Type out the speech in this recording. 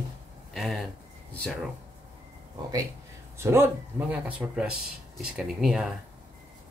And 0. Okay. Sunod, mga kaswertres, is kaning niya.